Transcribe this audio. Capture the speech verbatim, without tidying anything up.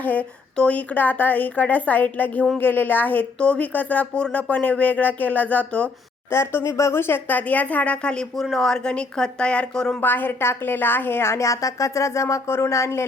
आहे तो इकडं आता इकडल्या साईडला घेऊन गेलेला आहे. तो बी कचरा पूर्णपणे वेगळा केला जातो. तर तुम्ही बघू शकतात, या झाडाखाली पूर्ण ऑर्गॅनिक खत तयार करून बाहेर टाकलेला आहे आणि आता कचरा जमा करून आणलेला.